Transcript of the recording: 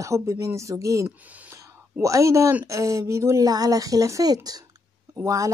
حب بين الزوجين، وأيضا بيدل على خلافات وعلى.